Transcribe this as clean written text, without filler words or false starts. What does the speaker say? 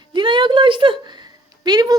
Lina yaklaştı. Beni